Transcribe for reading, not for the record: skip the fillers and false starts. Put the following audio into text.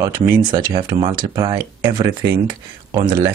It means that you have to multiply everything on the left.